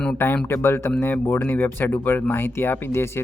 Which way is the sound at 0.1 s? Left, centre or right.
Left.